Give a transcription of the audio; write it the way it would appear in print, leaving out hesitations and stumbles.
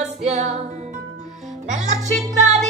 Sebastian. Nella città di